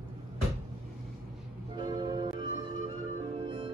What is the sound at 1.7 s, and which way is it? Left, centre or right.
Music, centre.